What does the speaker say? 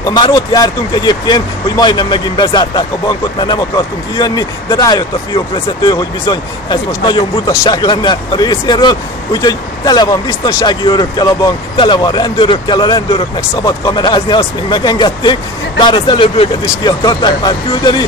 Már ott jártunk egyébként, hogy majdnem megint bezárták a bankot, mert nem akartunk kijönni, de rájött a fiókvezető, hogy bizony ez most nagyon butaság lenne a részéről, úgyhogy tele van biztonsági őrökkel a bank, tele van rendőrökkel, a rendőröknek szabad kamerázni, azt még megengedték, bár az előbb őket is ki akarták már küldeni.